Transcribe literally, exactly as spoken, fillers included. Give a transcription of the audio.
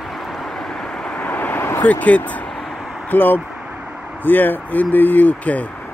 Cricket Club here in the U K.